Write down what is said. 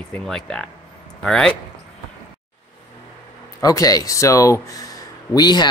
Anything like that. All right. Okay, so we